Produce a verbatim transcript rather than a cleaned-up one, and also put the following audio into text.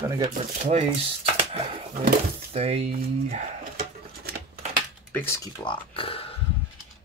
Gonna get replaced with a Bykski block.